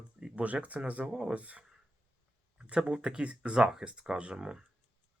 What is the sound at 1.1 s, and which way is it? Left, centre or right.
Speech, centre.